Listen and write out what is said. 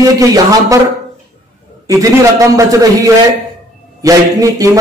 कि यहां पर इतनी रकम बच रही है या इतनी कीमत।